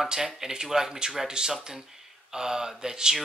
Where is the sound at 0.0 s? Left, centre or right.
Centre.